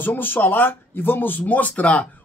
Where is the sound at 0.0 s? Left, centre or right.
Left.